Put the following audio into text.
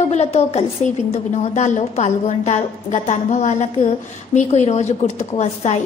ఉద్యోగులతో కలిసి విందు వినోదాల్లో పాల్గొంటారు. గత అనుభవాలకు మీకు ఈరోజు గుర్తుకు వస్తాయి.